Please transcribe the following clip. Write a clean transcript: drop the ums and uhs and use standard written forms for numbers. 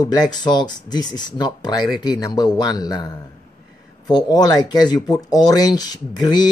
Black socks, this is not priority number one lah. For all I care, you put orange, green.